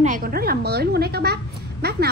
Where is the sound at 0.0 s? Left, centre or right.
Right.